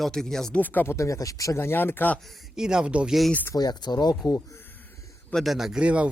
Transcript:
Gniazdówka, potem jakaś przeganianka i na wdowieństwo jak co roku. Będę nagrywał.